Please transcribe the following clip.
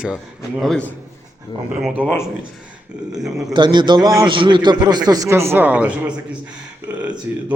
А ви Вам прямо долажують. Та не долажують, то просто сказали. Що у вас якісь ці.